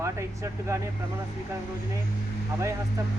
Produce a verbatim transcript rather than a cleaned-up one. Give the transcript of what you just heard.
మాట ఇచ్చినట్టుగానే ప్రమాణ స్వీకారం రోజునే అభయహస్తం.